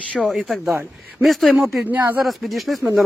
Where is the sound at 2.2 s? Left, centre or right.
Centre.